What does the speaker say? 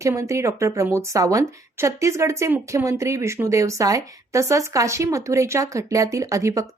मुख्यमंत्री डॉक्टर प्रमोद सावंत, छत्तीसगडचे मुख्यमंत्री विष्णुदेव साय तसंच काशी मथुरेच्या खटल्यातील अधिवक्ता.